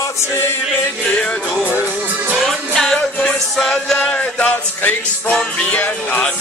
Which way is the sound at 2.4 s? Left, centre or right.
Centre.